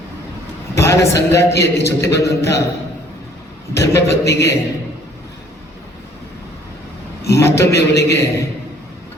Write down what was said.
ಬಾಳ ಸಂಗಾತಿಯಾಗಿ ಜೊತೆ ಬಂದಂಥ ಧರ್ಮಪತ್ನಿಗೆ ಮತ್ತೊಮ್ಮೆ ಅವಳಿಗೆ.